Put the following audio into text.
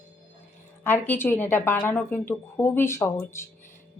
আর কিছুই না, এটা বানানো কিন্তু খুবই সহজ।